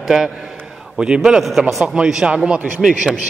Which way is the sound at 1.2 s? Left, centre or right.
Centre.